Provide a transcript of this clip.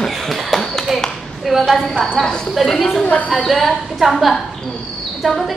Oke, terima kasih Pak. Nah, tadi ini sempat ada kecambah. Kecambah tadi.